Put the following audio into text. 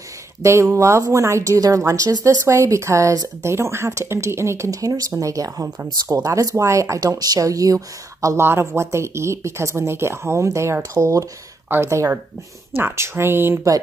They love when I do their lunches this way because they don't have to empty any containers when they get home from school. That is why I don't show you a lot of what they eat, because when they get home, they are told, or they are not trained, but